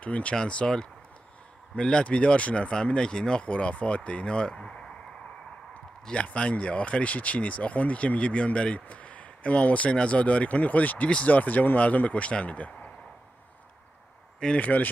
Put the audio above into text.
تو این چند سال ملت بیدار شدن، فهمیدن که اینا خرافاته، اینا جفنگه، آخرش چی نیست. آخوندی که می‌گه بیان برای امام حسین عزاداری کنی، خودش 200,000 تا جوان مردم به کشتن می‌ده. این خیالش.